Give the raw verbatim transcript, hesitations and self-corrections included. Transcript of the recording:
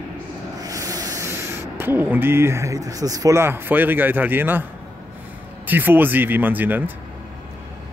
Puh, und die, das ist voller feuriger Italiener. Tifosi, wie man sie nennt.